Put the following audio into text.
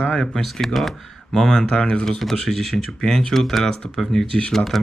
japońskiego. Momentalnie wzrosło do 65, teraz to pewnie gdzieś lata.